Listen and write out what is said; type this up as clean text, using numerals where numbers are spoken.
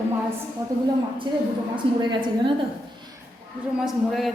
মাছ কতগুলো মাছ ছিল, দুটো মাছ মরে গেছে জানো তো, দুটো মাছ মরে গেছে।